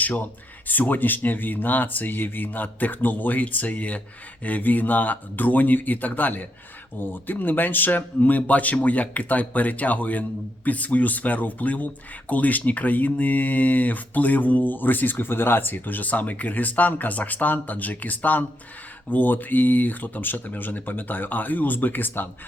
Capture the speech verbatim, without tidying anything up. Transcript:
Що сьогоднішня війна — це є війна технологій, це є е, війна дронів і так далі. О, тим не менше, ми бачимо, як Китай перетягує під свою сферу впливу колишні країни впливу Російської Федерації, той же самий Киргизстан, Казахстан, Таджикистан. Вот, і хто там ще там, я вже не пам'ятаю, а, і Узбекистан.